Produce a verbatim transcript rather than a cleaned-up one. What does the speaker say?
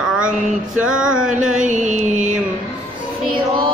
أنعمت عليهم.